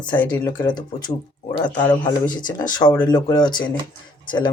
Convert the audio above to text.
সাইডের লোকেরা তো প্রচুর, ওরা তো আরও ভালোবেসে চেনে, শহরের লোকেরাও চেনে। চেলা।